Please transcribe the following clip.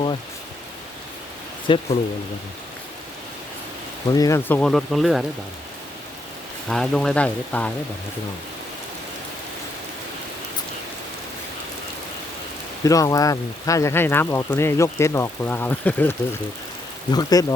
ย เซ็ตโคโลเลยบัดนี้ บ่มีเงินส่งรถของเรือได้บัดนี้ หาลงรายได้ได้ตายได้บัดนี้ครับพี่น้อง พี่น้องว่าถ้าอยากให้น้ำออกตัวนี้ยกเต็นท์ออกแล้วครับ ยกเต็นท์ออก